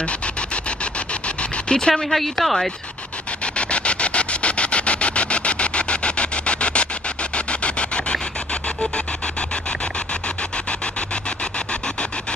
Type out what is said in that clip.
Can you tell me how you died?